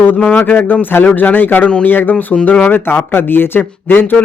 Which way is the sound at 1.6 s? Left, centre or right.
Left.